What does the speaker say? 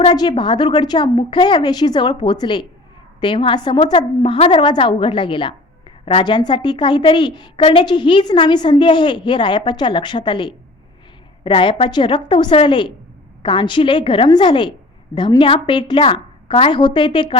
राजे बहादूरगडच्या मुख्य वेशीजवळ पोहोचले तेव्हा समोरचा महादरवाजा उघडला गेला. राजांसाठी काहीतरी करण्याची हीच नामी संधी आहे हे रायप्पाच्या लक्षात आले. रायप्पाचे रक्त उसळले, कानशिले गरम झाले, धमन्या पेटल्या. काय होते ते.